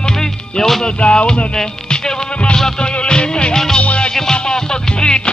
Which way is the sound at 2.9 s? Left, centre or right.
Left.